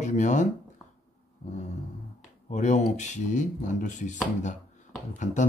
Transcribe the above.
주면 어려움 없이 만들 수 있습니다. 간단.